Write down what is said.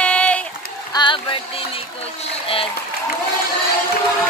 Ah, birthday ni Coach Ed.